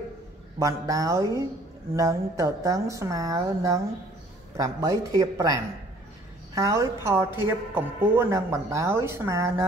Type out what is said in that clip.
បណ្ដោយនិងទទឹងស្មើនឹង8ធៀប5 ហើយផលធៀបកម្ពស់និងបណ្ដោយស្មើនឹង